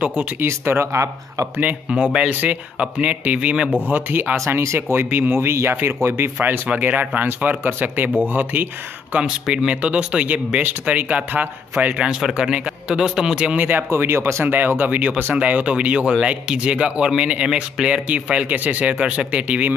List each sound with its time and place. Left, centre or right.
0.0 s speech: right
0.4 s speech: right
2.1 s speech: centre
4.6 s speech: right
6.7 s speech: right
9.2 s speech: centre
12.0 s speech: centre
13.6 s speech: right
13.8 s speech: right